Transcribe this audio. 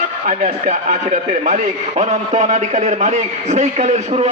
আমি আজকে আখিরাতের মালিক, অনন্ত অনাদিকালের মালিক, সেই কালের শুরু।